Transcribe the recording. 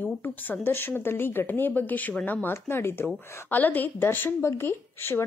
YouTube ಸಂದರ್ಶನದಲ್ಲಿ ಘಟನೆಯ ಬಗ್ಗೆ ಶಿವಣ್ಣ ಮಾತನಾಡಿದ್ರು. ಅಲ್ಲದೆ ದರ್ಶನ್ ಬಗ್ಗೆ ಶಿವಣ್ಣ.